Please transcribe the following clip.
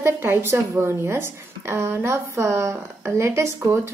The types of verniers. Now let us go through.